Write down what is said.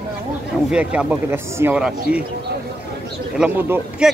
Vamos ver aqui a banca dessa senhora aqui. Ela mudou. Por que